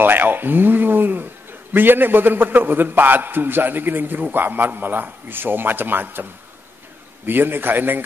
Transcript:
Melek. Biyen nek mboten petuk mboten padu, sakniki ning jero kamar malah iso macem-macem. Biyen nek gak eneng.